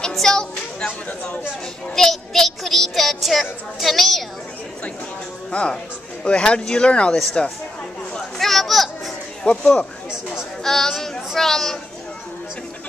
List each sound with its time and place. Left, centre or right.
0.1 s child singing: centre
2.0 s a child's voice: centre
5.5 s speech: left
8.1 s chatter: centre
9.4 s speech: centre
10.6 s speech: centre